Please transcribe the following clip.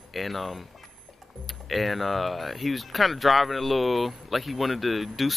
And he was kind of driving a little like he wanted to do